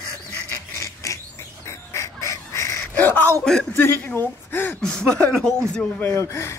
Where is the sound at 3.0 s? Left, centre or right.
Left.